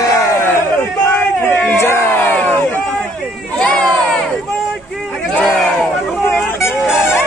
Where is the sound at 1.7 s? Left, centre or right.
Left.